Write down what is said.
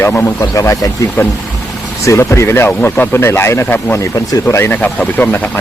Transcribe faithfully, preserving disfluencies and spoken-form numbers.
ดี๋ยวมาเมืองก่อนครับว่าอาจารย์จริงเพิ่น ซื้อลอตเตอรี่ไปแล้วงวดก่อนเพิ่นได้หลายนะครับงวดนี้เพิ่นซื้อเท่าไหร่นะครับท่านผู้ชมนะครับ